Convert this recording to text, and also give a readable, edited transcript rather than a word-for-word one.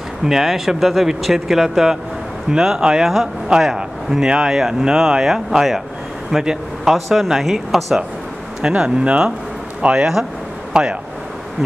न्याय शब्दाचा विच्छेद केला तर न आया आया, न्याय न आया आया, म्हणजे असं नाही असं, है ना, न आया आया.